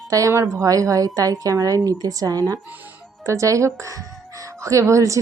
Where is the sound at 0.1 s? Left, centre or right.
Right.